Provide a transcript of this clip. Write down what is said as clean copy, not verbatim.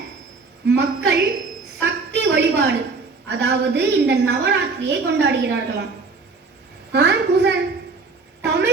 மக்கள் சக்தி வழிபாடு, அதாவது இந்த நவராத்திரியை கொண்டாடுகிறார்களாம். ஆம் குசன், தமிழ்.